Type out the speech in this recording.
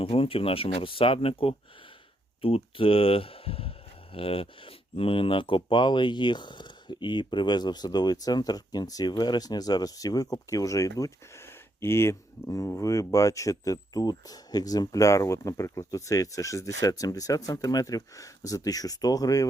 Ґрунті, в нашому розсаднику. Тут ми накопали їх і привезли в садовий центр в кінці вересня. Зараз всі викопки вже йдуть. І ви бачите тут екземпляр, от, наприклад, оцей це 60-70 см за 1100 гривень.